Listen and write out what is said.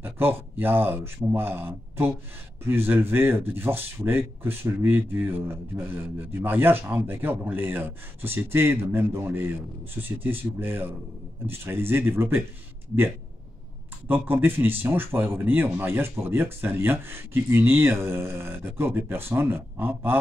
D'accord? Il y a, je sais pas moi, un taux plus élevé de divorce, si vous voulez, que celui du mariage, hein, d'accord, dans les sociétés, même dans les sociétés, si vous voulez, industrialisées, développées. Bien. Donc, comme définition, je pourrais revenir au mariage pour dire que c'est un lien qui unit, d'accord, des personnes, hein, par